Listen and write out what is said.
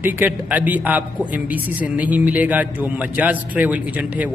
Ticket अभी आपको MBC से नहीं मिलेगा, जो मजाज ट्रेवल एजेंट है।